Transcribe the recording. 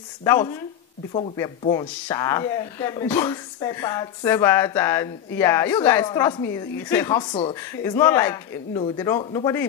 That was before we were born, sha. Yeah, then machine spare parts. Spare parts, and yeah, you guys, trust me, it's a hustle. It's not like, no, they don't, nobody.